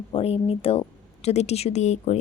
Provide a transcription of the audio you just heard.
পরে এমনিতেও যদি টিস্যু দিয়েই করি।